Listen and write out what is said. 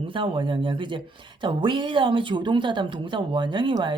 동사 원형이야. 그지? 자, will 다음에 조동사 다음 동사 원형이 와야.